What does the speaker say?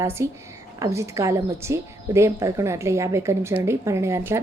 రాశి అభిజిత్ కాలం వచ్చి ఉదయం 11:51 నుండి 12 గంటల.